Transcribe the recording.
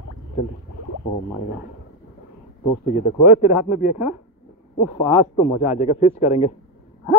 जल्दी। ओ my God दोस्तों ये देखो, तेरे हाथ में भी एक है ना। उफ, आज तो मज़ा आ जाएगा, फिश करेंगे। हाँ।